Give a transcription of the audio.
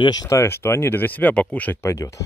Я считаю, что они для себя покушать пойдет.